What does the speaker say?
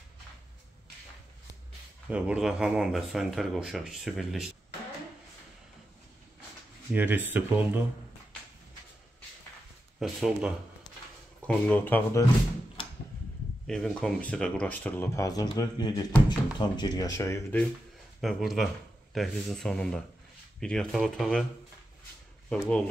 Və burada hamam və sanitar qovşaq ikisi birlikdə. Yeri istipoldur. Və solda kombi otağıdır. Evin kombisi də quraşdırılıb hazırdır. Qeyd etdiyim kimi tam gir yaşa evdir. Və burada dəhlizin sonunda bir yataq otağı və bu oldu.